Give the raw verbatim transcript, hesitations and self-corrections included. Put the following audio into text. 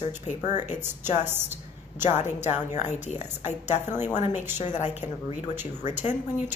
Paper. It's just jotting down your ideas. I definitely want to make sure that I can read what you've written when you